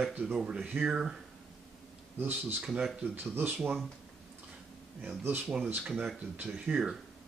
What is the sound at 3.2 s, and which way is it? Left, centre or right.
Speech, right.